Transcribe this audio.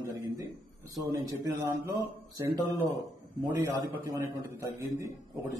జరిగింది. సో నేను చెప్పిన దాంట్లో సెంట్రల్లో మోడీ ఆధిపత్యం అనేటువంటిది తగ్గింది ఒకటి.